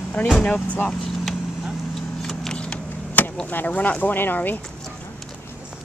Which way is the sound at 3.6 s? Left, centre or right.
Left.